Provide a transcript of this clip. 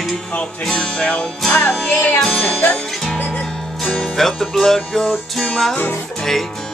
You call tater salad? Oh, yeah. I felt the blood go to my face.